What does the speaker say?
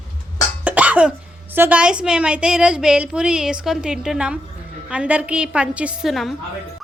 So guys, మేమైతే ఈరోజు బేల్పూరి చేసుకొని తింటున్నాం, అందరికీ పంచిస్తున్నాం.